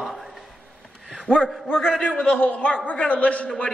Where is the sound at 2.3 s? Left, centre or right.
Left.